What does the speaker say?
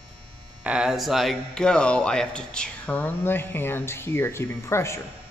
As I go, I have to turn the hand here, keeping pressure.